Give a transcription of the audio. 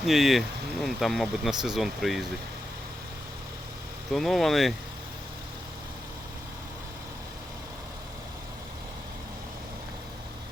Її, ну там, мабуть, на сезон проїздить. Тонований.